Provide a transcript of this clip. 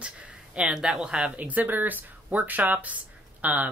And that will have exhibitors, workshops,